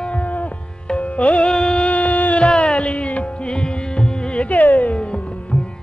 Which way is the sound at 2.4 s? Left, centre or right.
Centre.